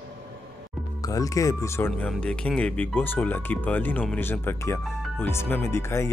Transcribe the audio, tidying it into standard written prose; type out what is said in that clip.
कल के एपिसोड में हम देखेंगे बिग बॉस 16 की पहली नॉमिनेशन प्रक्रिया और इसमें हमें दिखाया।